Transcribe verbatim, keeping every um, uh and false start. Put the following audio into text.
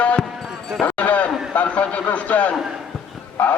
তার সঙ্গে খুঁজছেন।